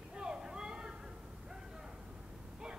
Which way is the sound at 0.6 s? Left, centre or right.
Right.